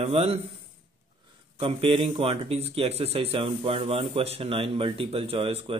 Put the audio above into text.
7 comparing quantities की exercise 7.1 question 9 multiple choice.